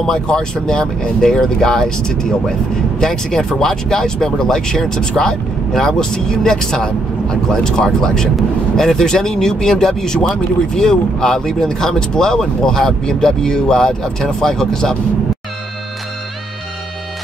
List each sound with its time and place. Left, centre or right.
0.0 s speech: centre